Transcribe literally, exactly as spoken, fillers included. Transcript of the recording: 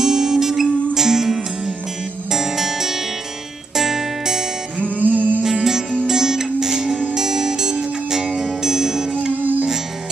Mm.